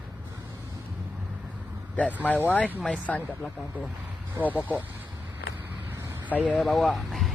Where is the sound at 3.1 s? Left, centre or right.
Centre.